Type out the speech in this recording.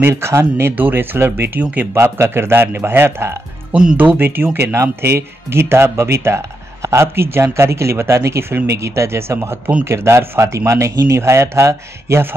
आमिर खान ने दो रेसलर बेटियों के बाप का किरदार निभाया था। उन दो बेटियों के नाम थे गीता, बबीता। आपकी जानकारी के लिए बता दें कि फिल्म में गीता जैसा महत्वपूर्ण किरदार फातिमा ने ही निभाया था। यह।